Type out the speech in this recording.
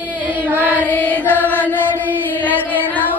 मारी दोवनड़ी लगे।